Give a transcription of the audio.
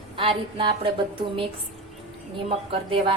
આ રીતના આપણે બધું મિક્સ નિમક કરી દેવાનું.